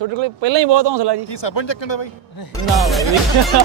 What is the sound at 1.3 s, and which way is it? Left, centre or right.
A man's voice, left.